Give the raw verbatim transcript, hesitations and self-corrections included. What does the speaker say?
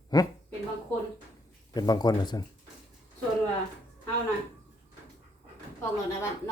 หึ เป็นบางคน เป็นบางคนว่าซั่น ส่วนว่าเฮานะ ท้องนอนนะบ้าน